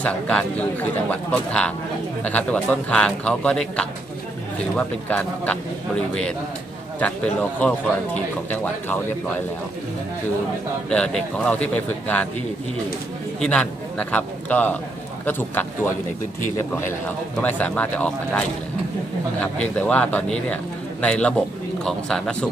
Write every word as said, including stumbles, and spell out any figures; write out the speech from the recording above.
สั่งการคือคือจังหวัดต้นทางนะครับจังหวัดต้นทางเขาก็ได้กัก ถือว่าเป็นการกักบริเวณ จัดเป็น local quarantine ของจังหวัดเขาเรียบร้อยแล้ว คือเด็กของเราที่ไปฝึกงานที่ที่ที่นั่นนะครับก็ก็ถูกกักตัวอยู่ในพื้นที่เรียบร้อยแล้ว ก็ไม่สามารถจะออกมาได้อยู่แล้วนะครับเพียงแต่ว่าตอนนี้เนี่ยในระบบของสาธารณสุข